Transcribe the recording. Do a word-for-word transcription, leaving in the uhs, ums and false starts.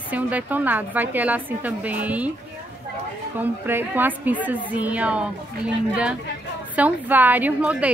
Sem um detonado. Vai ter ela assim também. Com, com as pinçazinhas, ó. Linda. São vários modelos.